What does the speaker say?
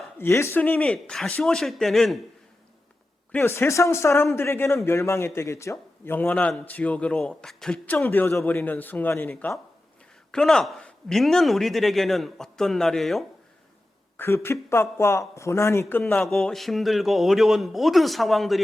예수님이 다시 오실 때는, 그리고 세상 사람들에게는 멸망의 때겠죠. 영원한 지옥으로 딱 결정되어져 버리는 순간이니까. 그러나 믿는 우리들에게는 어떤 날이에요? 그 핍박과 고난이 끝나고 힘들고 어려운 모든 상황들이